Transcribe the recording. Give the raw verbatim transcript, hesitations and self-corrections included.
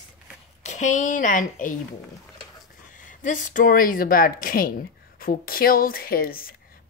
Cain and Abel. This story is about Cain, who killed his